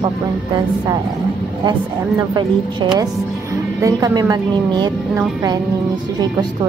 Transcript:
Papunta sa SM Novaliches. Doon kami magmi-meet ng friend ni Miss J. Costura.